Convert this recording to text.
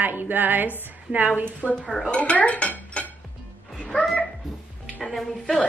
You guys. Now we flip her over and then we fill it.